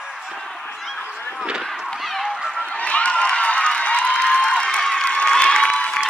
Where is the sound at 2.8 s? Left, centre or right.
Left.